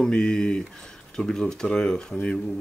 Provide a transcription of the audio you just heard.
И кто был вторая, они.